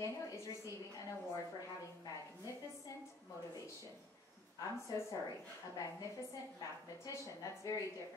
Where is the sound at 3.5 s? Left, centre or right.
Left.